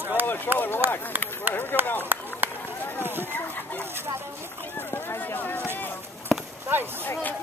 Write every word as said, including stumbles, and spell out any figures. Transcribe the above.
Charlotte, Charlotte, relax. All right, here we go now. Nice.